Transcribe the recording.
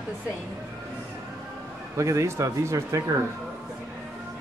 The same. Look at these though. These are thicker.